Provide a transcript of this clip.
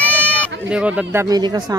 देखो दद्दा मेरी का।